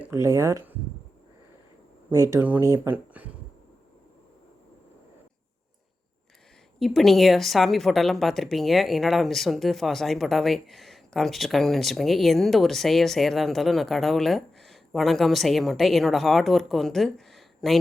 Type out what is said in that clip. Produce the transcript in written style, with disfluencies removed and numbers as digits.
பிள்ளையார், மேட்டூர் முனியப்பன். இப்போ நீங்கள் சாமி ஃபோட்டோலாம் பார்த்துருப்பீங்க. என்னடா மிஸ் வந்து சாமி ஃபோட்டோவே காமிச்சிட்ருக்காங்கன்னு நினச்சிருப்பீங்க. எந்த ஒரு செயல் செய்கிறதா இருந்தாலும் நான் கடவுளை வணங்காமல் செய்ய மாட்டேன். என்னோடய ஹார்ட் ஒர்க் வந்து.